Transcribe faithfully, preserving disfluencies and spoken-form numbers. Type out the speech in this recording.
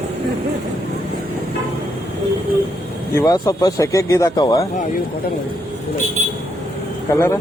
ಇವಾಗ ಸ್ವಲ್ಪ ಸೆಕೆಗೆ ಇದಾಕವ. ಹಾಂ, ಇವು ಕಾಟನ್. ಕಲರ್.